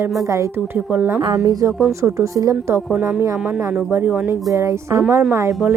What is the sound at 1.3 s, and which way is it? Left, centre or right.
Speech, right.